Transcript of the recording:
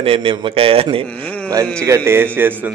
నేను నిమ్మకాయ అని మంచిగా టేస్ట్ చేస్తుంది.